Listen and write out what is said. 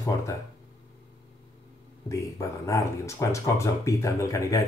Forta. Dick va donar-li uns quants cops al pit amb el ganivet.